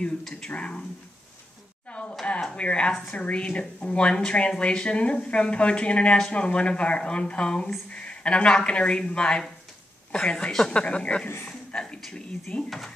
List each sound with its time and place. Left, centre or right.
0.4 s speech: centre
1.9 s a sound: left
2.5 s speech: left
11.4 s a sound: centre
12.1 s speech: centre
12.6 s speech: centre